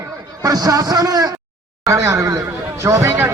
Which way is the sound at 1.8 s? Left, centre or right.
Right.